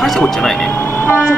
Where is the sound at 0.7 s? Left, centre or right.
Left.